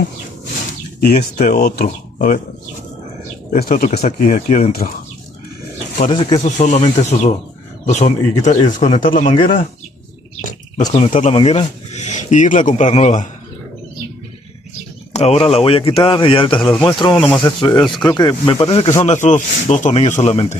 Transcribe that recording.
Y este otro, a ver, este otro que está aquí adentro. Parece que esos solamente esos dos son. Y desconectar la manguera, desconectar la manguera y irla a comprar nueva. Ahora la voy a quitar y ya ahorita se las muestro. Nomás creo que me parece que son estos dos tornillos solamente.